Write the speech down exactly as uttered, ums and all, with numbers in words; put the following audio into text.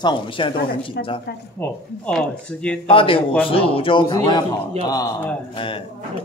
像我们现在都很紧张。哦哦，时间八点五十五就赶快要跑了啊！哎。